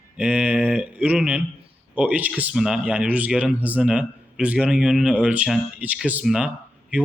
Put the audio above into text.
Ürünün o iç kısmına, yani rüzgarın hızını, rüzgarın yönünü ölçen iç kısmına.